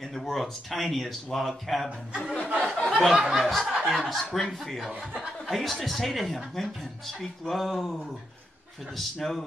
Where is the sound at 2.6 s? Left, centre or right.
Centre.